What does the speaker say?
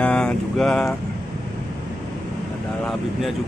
Juga ada Al Habibnya juga.